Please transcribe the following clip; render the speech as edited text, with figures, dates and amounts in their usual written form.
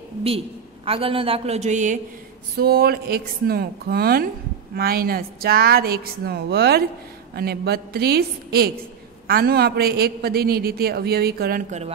બી. આગળનો દાખલો જોઈએ. 16 એક્સનો ઘન માઇનસ 4 એક્સનો વર્ગ અને 32 એક્સ. આનું આપણે એક પદીની રીતે અવયવીકરણ કરવા.